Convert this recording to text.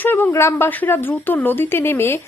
এবং গ্রামবাসীরা দ্রুত নদীতে নেমে।